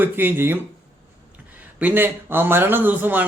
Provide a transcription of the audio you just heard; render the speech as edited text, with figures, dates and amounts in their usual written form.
വെക്കുകയും ചെയ്യും. പിന്നെ മരണ ദിവസമാണ്.